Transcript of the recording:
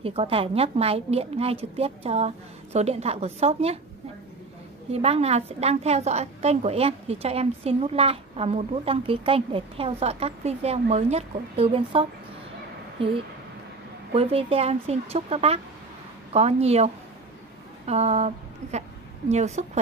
Thì có thể nhấc máy điện ngay trực tiếp cho số điện thoại của shop nhé. Thì bác nào đang theo dõi kênh của em thì cho em xin nút like và một nút đăng ký kênh để theo dõi các video mới nhất từ bên shop. Thì cuối video em xin chúc các bác có nhiều sức khỏe.